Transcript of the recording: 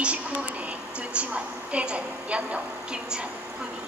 29분에 조치원, 대전, 영동, 김천, 구미.